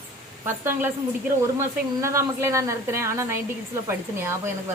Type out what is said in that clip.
10ஆம் கிளாஸ் முடிக்கிற ஒரு மாதம் முன்னதான் மக்களே நான் நிறுத்துறேன். ஆனால் 90 கிட்ஸில் படிச்ச ஞாபகம் எனக்கு.